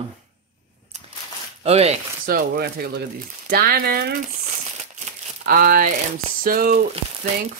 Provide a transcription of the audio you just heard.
Okay, so we're gonna take a look at these diamonds. I am so thankful.